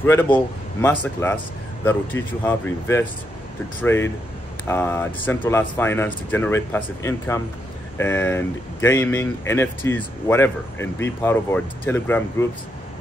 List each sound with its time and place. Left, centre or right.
0.0 s speech: centre